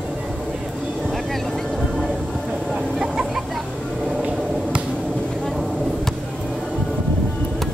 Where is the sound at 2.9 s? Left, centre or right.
Centre.